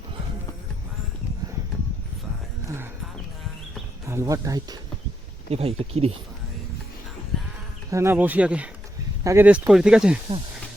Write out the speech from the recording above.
হালুয়া tight. এ ভাই, এটা কী রে? হ্যাঁ না, বসি আগে, আগে রেস্ট করি, ঠিক আছে?